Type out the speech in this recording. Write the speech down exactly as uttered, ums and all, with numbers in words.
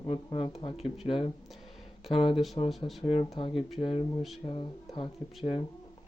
Unutmayın takipçilerim. Kanalda sonrasında seviyorum takipçilerim. Takipçilerim.